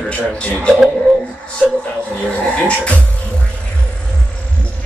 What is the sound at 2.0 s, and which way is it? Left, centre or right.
Speech, left.